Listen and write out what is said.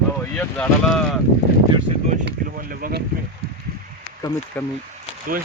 हो, एक झाडाला 150-200 किलो म्हणले बघा तुम्ही. कमीत कमी. 200.